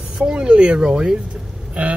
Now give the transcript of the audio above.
Finally arrived.